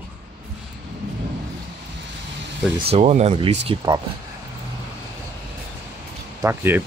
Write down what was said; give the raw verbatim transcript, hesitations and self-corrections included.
Традиционный английский паб. Так я и